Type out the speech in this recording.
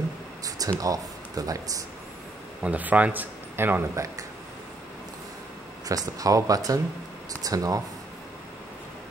To turn off the lights on the front and on the back. Press the power button to turn off.